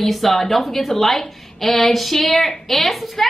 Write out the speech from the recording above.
You saw. Don't forget to like and share and subscribe.